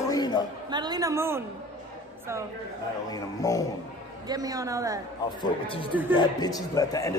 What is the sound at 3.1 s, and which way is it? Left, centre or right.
Speech, centre.